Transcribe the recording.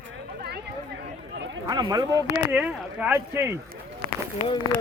આનો મલબો ક્યાં છે કે આ જ છે ઈ?